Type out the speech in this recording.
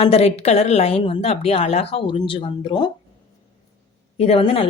அந்த red colour line வந்து அப்படியே அழகாக உறிஞ்சு வந்துடும். இதை வந்து நல்லா